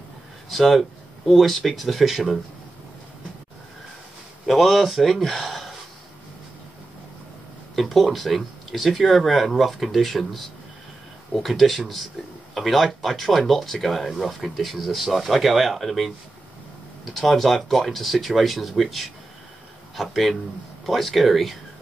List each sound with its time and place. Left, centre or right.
0.5 s speech: centre
4.5 s speech: centre
7.7 s speech: centre
17.1 s speech: centre